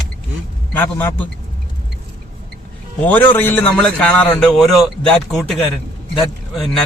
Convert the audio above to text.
മാപ്പ് മാപ്പ്. ഓരോ റീലിലും നമ്മൾ കാണാറുണ്ട് ഓരോ ദാറ്റ് കൂട്ടുകാരൻ, ദാറ്റ്.